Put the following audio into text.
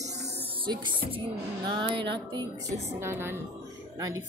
69, I think 69.94.